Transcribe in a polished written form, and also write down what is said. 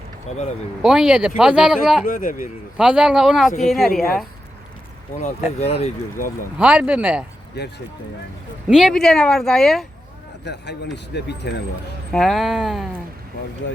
Habere veriyoruz. 17. Kilo desen Pazarlıkla kiloya da veririz. Pazarlıkla 16 yener ya. Sıkıntı olmaz. 16'ya zarar ediyoruz ablam. Harbi mi? Gerçekten yani. Niye bir tane var dayı? Zaten hayvan içinde bir tane var. Ha. Fazla.